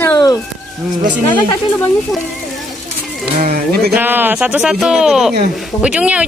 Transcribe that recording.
Sebelah sini. Tapi lubangnya. Nah, ini pegang. Nah, satu-satu. Ujungnya.